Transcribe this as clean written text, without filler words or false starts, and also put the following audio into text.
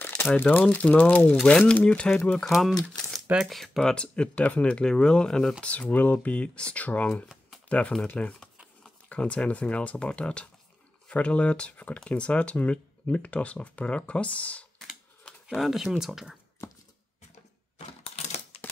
I don't know when Mutate will come back, but it definitely will, and it will be strong. Definitely. Can't say anything else about that. Fertilate, we've got Keen Sight, Myktos of Brakos, and a Human Soldier.